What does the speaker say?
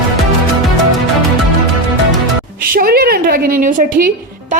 शौर्य रणरागिणी न्यूजसाठी.